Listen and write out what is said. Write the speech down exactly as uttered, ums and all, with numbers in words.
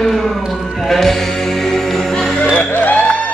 Babe.